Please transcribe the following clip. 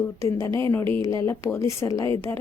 ದೂರದಿಂದನೇ ನೋಡಿ, ಇಲ್ಲೆಲ್ಲ ಪೊಲೀಸೆಲ್ಲ ಇದ್ದಾರೆ.